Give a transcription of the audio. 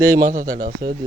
এই মাথাতে আছে।